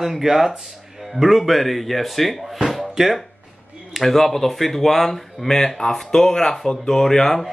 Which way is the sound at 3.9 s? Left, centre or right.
Centre.